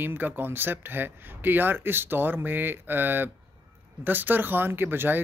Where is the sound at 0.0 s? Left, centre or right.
Right.